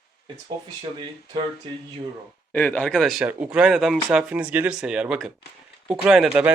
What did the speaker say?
It's officially 30 euro. Evet arkadaşlar, Ukrayna'dan misafiriniz gelirse eğer, bakın. Ukrayna'da ben